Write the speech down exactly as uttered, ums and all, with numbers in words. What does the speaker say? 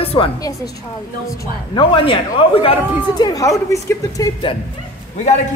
This one. Yes, it's Charlie. No one. No one yet. Oh, we got a piece of tape. How did we skip the tape then? We gotta keep.